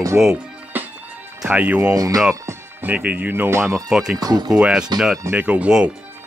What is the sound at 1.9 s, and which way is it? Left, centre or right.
Speech, right.